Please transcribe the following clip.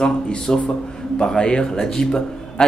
Sains et saufs. Par ailleurs, la Jeep a